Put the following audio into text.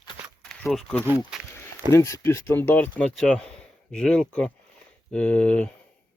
Що скажу? В принципі, стандартна ця жилка.